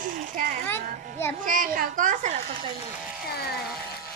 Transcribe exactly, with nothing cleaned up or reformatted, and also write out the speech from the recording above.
ใช่ครับ อย่าพูด ใช่ครับก็สลับกันไปหมด ใช่